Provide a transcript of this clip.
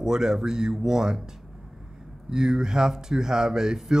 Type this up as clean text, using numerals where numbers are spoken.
Whatever you want. You have to have a